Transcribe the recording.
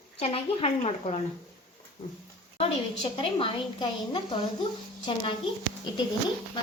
ಚೆನ್ನಾಗಿ ಹಣ್ಣು ಮಾಡ್ಕೊಳ್ಳೋಣ. ನೋಡಿ ವೀಕ್ಷಕರೇ, ಮಾವಿನಕಾಯಿಯನ್ನು ತೊಳೆದು ಚೆನ್ನಾಗಿ ಇಟ್ಟಿದ್ದೀನಿ.